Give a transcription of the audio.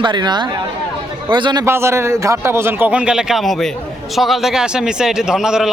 পারি না, ওই জন্য বাজারের ঘাটটা বোঝেন কখন গেলে কাম হবে। সকাল থেকে আসে মিশে এটি ধর্না ধরে।